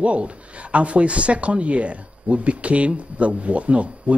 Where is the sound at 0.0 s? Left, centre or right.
Right.